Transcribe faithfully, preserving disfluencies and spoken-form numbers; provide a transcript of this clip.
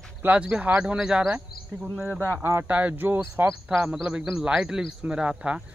Clutch भी hard होने जा रहा है, ठीक। उतना ज़्यादा टायर जो सॉफ्ट था, मतलब एकदम लाइटली उसमें रहा था।